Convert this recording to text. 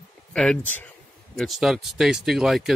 And it starts tasting like